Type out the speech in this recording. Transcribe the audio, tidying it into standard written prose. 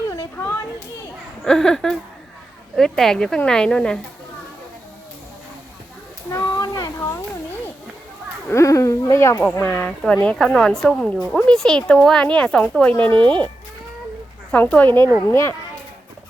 อยู่ในท่อนี่อีก เอ้ยแตกอยู่ข้างในนู่นนะ นอนหงายท้องอยู่นี่ ไม่ยอมออกมา ตัวนี้เขานอนซุ่มอยู่อุ้ยมีสี่ตัวเนี่ยสองตัวอยู่ในนี้สองตัวอยู่ในหลุมเนี่ย